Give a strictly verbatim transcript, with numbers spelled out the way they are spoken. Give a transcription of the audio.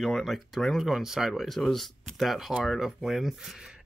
Going like the rain was going sideways. It was that hard of wind.